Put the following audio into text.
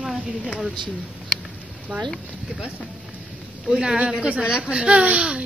Mala que dicen a los chinos, ¿vale? ¿Qué pasa? Uy, Una cosa. ¿recuerdas cuando ¡Ay!